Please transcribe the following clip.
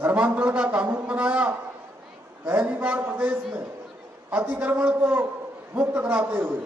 धर्मांतरण का कानून बनाया, पहली बार प्रदेश में अतिक्रमण को मुक्त कराते हुए।